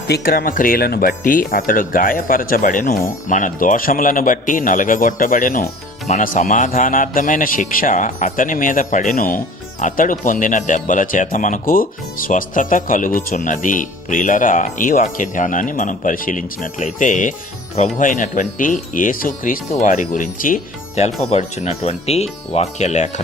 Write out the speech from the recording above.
అతిక్రమ క్రియలను బట్టి అతడు గాయపరచబడెను, మన దోషములను బట్టి నలగగొట్టబడెను. మన సమాధానార్థమైన శిక్ష అతని మీద పడెను. అతడు పొందిన దెబ్బల చేత మనకు స్వస్థత కలుగుచున్నది. ప్రియులరా, ఈ వాక్య ధ్యానాన్ని మనం పరిశీలించినట్లయితే ప్రభు అయినటువంటి యేసుక్రీస్తు వారి గురించి తెలపబడుచున్నటువంటి వాక్య లేఖనం.